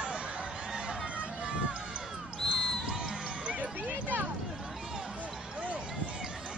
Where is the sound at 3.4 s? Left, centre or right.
Right.